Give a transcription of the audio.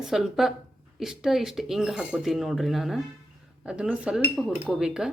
ಸ್ವಲ್ಪ ಇಷ್ಟ ಇಷ್ಟು ಹಿಂಗೆ ಹಾಕೋತೀನಿ ನೋಡ್ರಿ ನಾನು. ಅದನ್ನು ಸ್ವಲ್ಪ ಹುರ್ಕೋಬೇಕು.